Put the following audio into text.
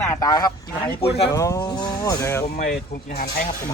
หน้าตาครับกินอาหารญี่ปุ่นครับ โอ้นะครับ ผมกินอาหารไทยครับผม